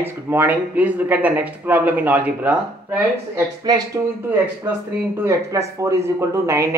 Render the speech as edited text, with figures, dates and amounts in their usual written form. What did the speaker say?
Good morning. Please look at the next problem in algebra. Friends, x plus 2 into x plus 3 into x plus 4 is equal to 9.